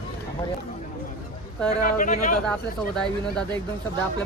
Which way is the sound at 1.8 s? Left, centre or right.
Left.